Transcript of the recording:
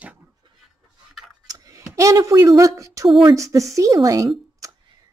And if we look towards the ceiling,